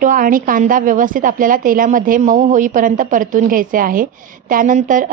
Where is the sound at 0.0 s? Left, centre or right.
Right.